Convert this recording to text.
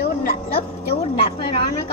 Lúc chú đập cái đó nó.